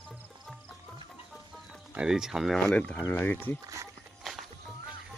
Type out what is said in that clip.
আর এই সামনে আমাদের ধান লাগিয়েছি।